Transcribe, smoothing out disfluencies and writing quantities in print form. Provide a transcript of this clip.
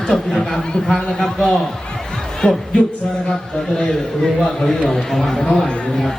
จบกิจกรรมทุกครั้งนะครับก็ กดหยุดซะนะครับเราจะได้รู้ว่าตอนนี้เราประมาณไปเท่าไหร่นะครับ